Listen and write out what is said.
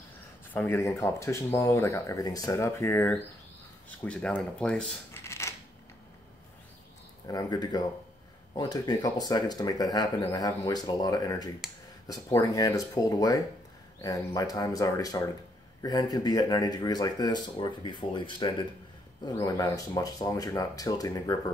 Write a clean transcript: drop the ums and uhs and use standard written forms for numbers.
So if I'm getting in competition mode, I got everything set up here, squeeze it down into place, and I'm good to go. Only took me a couple seconds to make that happen, and I haven't wasted a lot of energy. The supporting hand is pulled away, and my time has already started. Your hand can be at 90 degrees like this, or it can be fully extended. It doesn't really matter so much as long as you're not tilting the gripper.